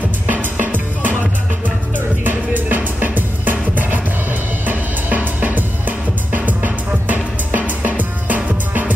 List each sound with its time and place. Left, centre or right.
0.3 s music: right